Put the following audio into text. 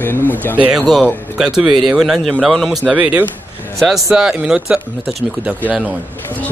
N'umuryango. Yego, twari tuberewe, nanjye murabona umunsi ndaberewe. Sasa iminota 10 kudakwira none.